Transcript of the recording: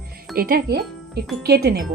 এটাকে একটু কেটে নেব।